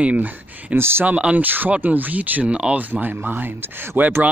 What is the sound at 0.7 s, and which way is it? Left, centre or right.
Speech, right.